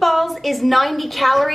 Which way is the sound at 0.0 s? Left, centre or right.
Centre.